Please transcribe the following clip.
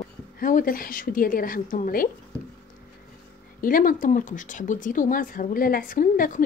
ها هو الحشو ديالي راه نطملي. الا ما نطملكمش تحبوا تزيدوا مازهر ولا العسل لكم.